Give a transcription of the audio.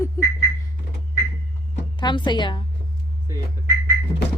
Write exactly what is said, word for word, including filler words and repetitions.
थांब सय्या.